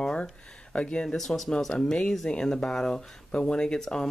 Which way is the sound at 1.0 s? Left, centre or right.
Centre.